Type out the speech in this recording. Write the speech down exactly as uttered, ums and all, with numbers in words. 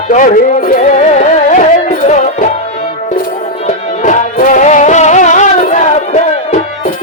চড়ি গেল নাগর গাছে।